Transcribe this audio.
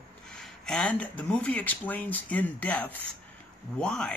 And the movie explains in depth why.